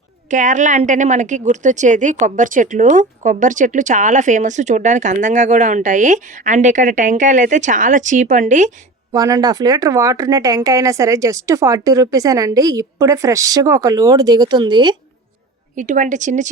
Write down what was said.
కేరళ అంటేనే మనకి గుర్తొచ్చేది కొబ్బరి చెట్లు. కొబ్బరి చెట్లు చాలా ఫేమస్, చూడడానికి అందంగా కూడా ఉంటాయి. అండ్ ఇక్కడ టెంకాయలు అయితే చాలా చీప్ అండి. 1.5 లీటర్ వాటర్ ఉన్న టెంకాయ అయినా సరే జస్ట్ 40 రూపీసేనండి. ఇప్పుడే ఫ్రెష్గా ఒక లోడ్ దిగుతుంది. ఇటువంటి చిన్న.